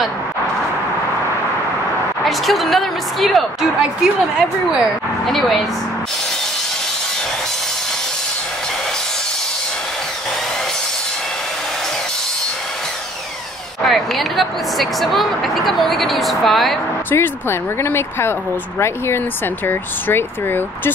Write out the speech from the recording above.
I just killed another mosquito. Dude, I feel them everywhere. Anyways. All right, we ended up with 6 of them. I think I'm only going to use 5. So here's the plan. We're going to make pilot holes right here in the center, straight through, just